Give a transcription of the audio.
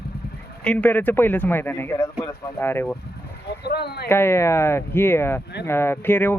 तीन फेऱ्याचं पहिलंच मैदान आहे का? अरे वा. काय हे फेरे.